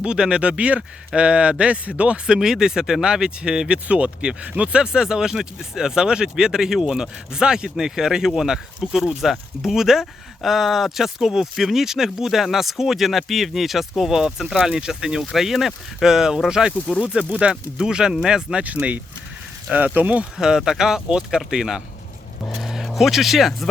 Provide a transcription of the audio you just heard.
Буде недобір десь до 70 навіть відсотків. Ну, це все залежить від регіону. В західних регіонах кукурудза буде, частково в північних буде, на сході, на півдні, частково в центральній частині України урожай кукурудзи буде дуже незначний. Тому така от картина. Хочу ще